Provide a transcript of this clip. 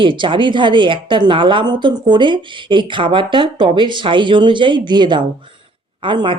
চারিধারে একটা নালা মতন করে এই খাবারটা টবের সাইজ অনুযায়ী দিয়ে দাও। আর।